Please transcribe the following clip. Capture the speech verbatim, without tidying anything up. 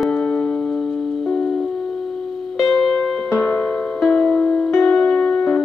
(no speech)